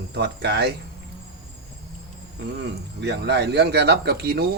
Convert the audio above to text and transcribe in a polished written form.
ทอดไก่ เรียงรายเหลืองกระรับกับขี้หนู